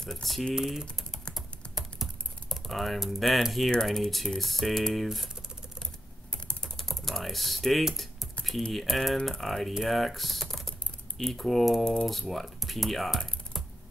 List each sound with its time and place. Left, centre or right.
0.0 s speech: centre
0.6 s speech: centre
1.3 s typing: centre
2.5 s speech: centre
3.8 s speech: centre
6.3 s typing: centre
8.7 s speech: centre
11.8 s speech: centre
12.1 s speech: centre